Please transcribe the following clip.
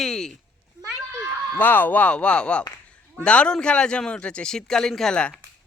Wow wow wow wow, দারুণ খেলা জমে উঠেছে, শীতকালীন খেলা।